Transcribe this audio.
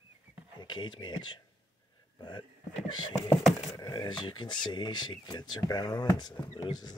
In a cage match. But she, as you can see, she gets her balance and loses.